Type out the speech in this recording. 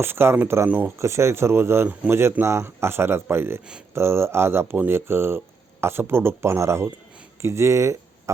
नमस्कार मित्रांनो, कसे आहेत सर्वजण? मजेत ना? असायलाच पाहिजे. तर आज आपण एक असं प्रोडक्ट पाहणार आहोत की जे.